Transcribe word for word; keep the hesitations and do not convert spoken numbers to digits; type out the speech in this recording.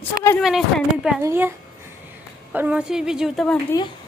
So guys मैंने sandal पहन लिया और मौसी भी जूता पहन लिया।